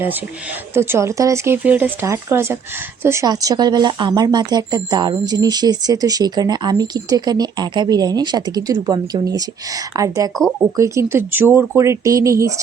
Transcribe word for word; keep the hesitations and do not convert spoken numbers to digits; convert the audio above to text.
আছে। তো চলো তাহলে আজকে এই ভিডিওটা স্টার্ট করা যাক। তো সাত সকালবেলা আমার মাথায় একটা দারুণ জিনিস এসেছে, তো সেই কারণে আমি কিন্তু এখানে একা বেরাইনি, সাথে কিন্তু রূপমকেও নিয়েছি। আর দেখো, ওকে কিন্তু জোর করে টেনে হিঁচড়ে।